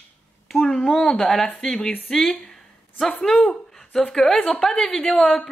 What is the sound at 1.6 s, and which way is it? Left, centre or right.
Speech, centre.